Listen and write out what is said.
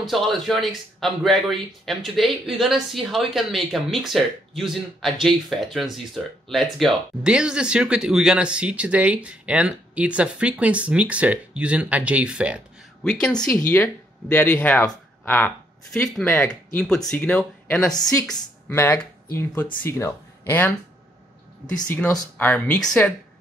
To Electronics, I'm Gregory, and today we're gonna see how you can make a mixer using a JFET transistor. Let's go! This is the circuit we're gonna see today, and it's a frequency mixer using a JFET. We can see here that we have a 5 meg input signal and a 6 meg input signal, and these signals are mixed.